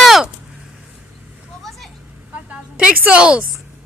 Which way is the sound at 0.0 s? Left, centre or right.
Centre.